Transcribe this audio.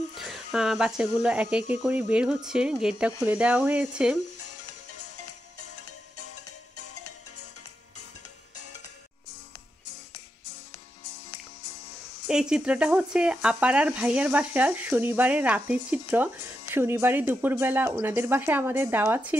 বাচ্চাগুলো একে একে করে বের হচ্ছে, গেটটা খুলে দেওয়া হয়েছে। এই চিত্রটা হচ্ছে আপারার ভাইয়ার বাসা, শনিবারের রাতের চিত্র। শনিবারে দুপুরবেলা ওনাদের বাসায় আমাদের দাওয়াত ছিল।